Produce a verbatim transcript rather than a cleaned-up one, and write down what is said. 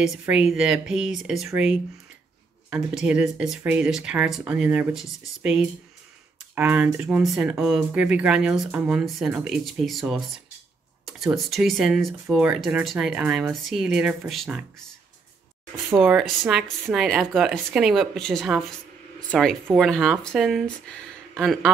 Is free, the peas is free, and the potatoes is free. There's carrots and onion there, which is speed. And there's one sin of gravy granules and one sin of H P sauce. So it's two sins for dinner tonight, and I will see you later for snacks. For snacks tonight, I've got a skinny whip, which is half, sorry, four and a half sins, an